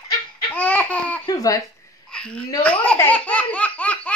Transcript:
बस, no diaper.